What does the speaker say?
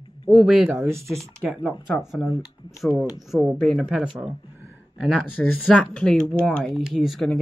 All weirdos just get locked up for being a pedophile. And that's exactly why he's going to